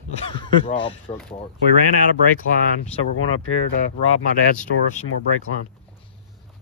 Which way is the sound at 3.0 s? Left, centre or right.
Left.